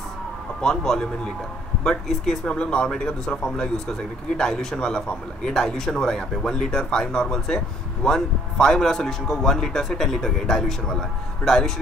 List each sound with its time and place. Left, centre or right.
0.6 s speech: centre